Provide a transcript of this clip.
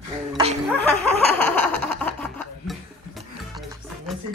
What's your